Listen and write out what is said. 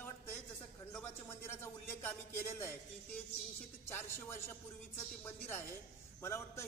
वाटतंय जसं खंडोबाच्या मंदिराचा उल्लेख आम्ही केलेला आहे की ते 300 ते 400 वर्षापूर्वीचं ते मंदिर आहे. मला वाटतं.